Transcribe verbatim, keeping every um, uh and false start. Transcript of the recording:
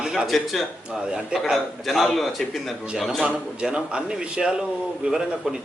ఎందుకంటే చర్చ అది అంటే అక్కడ జనాలు చెప్పింది జనం అను జనం అన్ని విషయాలు వివరంగా కొన్ని.